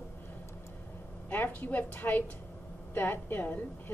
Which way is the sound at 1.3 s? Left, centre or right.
Left.